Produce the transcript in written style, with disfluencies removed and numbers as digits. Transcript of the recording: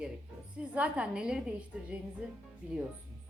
Gerekiyor. Siz zaten neleri değiştireceğinizi biliyorsunuz.